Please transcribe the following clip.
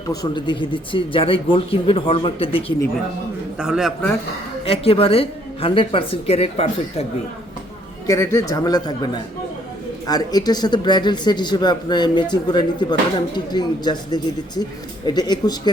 পোর্শনটা দেখিয়ে দিচ্ছি। যারাই গোল্ড কিনবেন হলমার্কটা দেখিয়ে নেবেন, তাহলে আপনার একেবারে 100% ক্যারেট পারফেক্ট থাকবে, ক্যারেটের ঝামেলা থাকবে না। আর এটার সাথে ব্রাইডাল সেট হিসেবে আপনার ম্যাচিং করে নিতে পারবেন। আমি টিকলি জাস্ট দেখিয়ে দিচ্ছি, এটা 21।